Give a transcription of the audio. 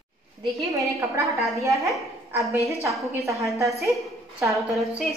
देखिए मैंने कपड़ा हटा दिया है। अब मैं इसे चाकू की सहायता से चारों तरफ से।